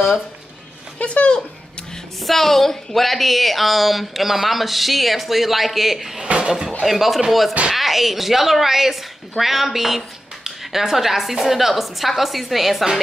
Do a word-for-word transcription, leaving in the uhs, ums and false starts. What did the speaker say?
His food. So what I did, um, and my mama, she absolutely liked it. And both of the boys, I ate yellow rice, ground beef, and I told you I seasoned it up with some taco seasoning and some.